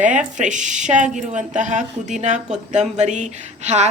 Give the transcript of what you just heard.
Fresh ಆಗಿರುವಂತಹ ಪುದೀನ, ಕೊತ್ತಂಬರಿ.